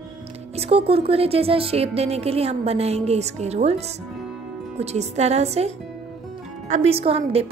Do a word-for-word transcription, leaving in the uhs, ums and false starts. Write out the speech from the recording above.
इसको कुरकुरे जैसा शेप देने के लिए हम बनाएंगे इसके रोल्स कुछ इस तरह से। अब इसको हम डिप।